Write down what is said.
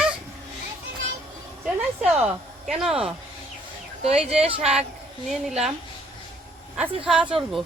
চেনাইছ কেন? তো এই যে শাক নিয়ে নিলাম, আজকে খাওয়া চলবো।